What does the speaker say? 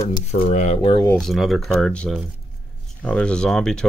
For werewolves and other cards. Oh, there's a zombie token.